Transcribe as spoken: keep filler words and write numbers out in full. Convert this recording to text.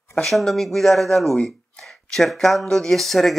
lasciandomi guidare da Lui, cercando di essere